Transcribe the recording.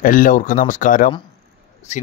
എല്ലാവർക്കും നമസ്കാരം.